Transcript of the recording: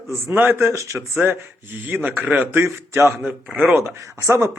Знайте, що це її на креатив тягне природа. А саме.